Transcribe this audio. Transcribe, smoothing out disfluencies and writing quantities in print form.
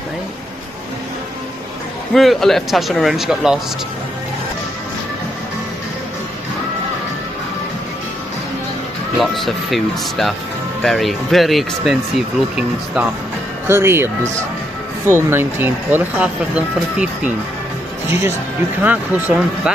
Mate. I left Tash on her own, she got lost. Lots of food stuff. Very, very expensive looking stuff. Ribs, full 19, or half of them for 15. You can't go so fast.